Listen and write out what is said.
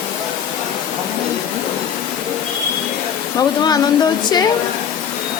বাবু, তোমার আনন্দ হচ্ছে?